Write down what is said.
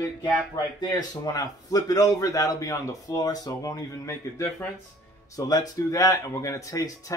Gap right there, so when I flip it over, that'll be on the floor, so it won't even make a difference. So let's do that, and we're gonna test.